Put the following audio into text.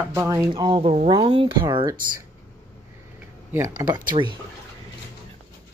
Buying all the wrong parts. Yeah, I bought three.